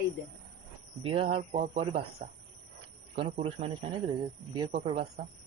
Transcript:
বিয়ে হওয়ার পর পরই বাচ্চা, কোনো পুরুষ মানুষ মেনে দেবে যে বিয়ের পর পর বাচ্চা?